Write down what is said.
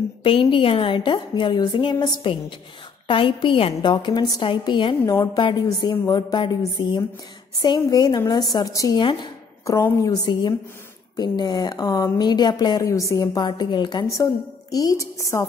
Paint ചെയ്യാനായിട്ട് we are using MS Paint. Type ചെയ്യാൻ, documents type ചെയ്യാൻ note pad use ചെയ്യും, word pad use ചെയ്യും. സെയിം വേ നമ്മൾ സെർച്ച് ചെയ്യാൻ ക്രോം യൂസ് ചെയ്യും, പിന്നെ media player use ചെയ്യും പാട്ട് കേൾക്കാൻ. So each